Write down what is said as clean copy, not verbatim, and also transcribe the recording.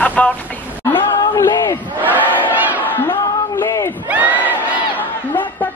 About the Long live! Long live! Let the